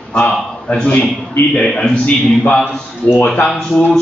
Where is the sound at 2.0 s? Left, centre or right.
Left.